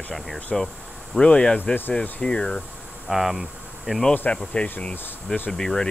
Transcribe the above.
On here. So really, as this is here, in most applications, this would be ready.